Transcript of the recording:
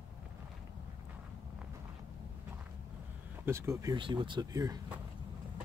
Let's go up here and see what's up here.